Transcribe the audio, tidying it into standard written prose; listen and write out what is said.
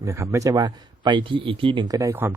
นะครับ ไม่ใช่ว่าไปที่อีกที่หนึ่งก็ได้ความ